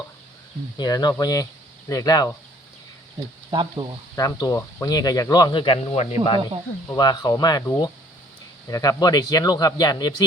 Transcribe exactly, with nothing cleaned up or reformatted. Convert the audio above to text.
นี่แหละเนาะพ่อใหญ่เลขแล้ว สามตัว สามตัวพ่อใหญ่ก็อยากลองคือกันงวดนี้บาดนี้ เพราะว่าเขามาดูนี่แหละครับบ่ได้เขียนลงครับย่าน เอฟ ซี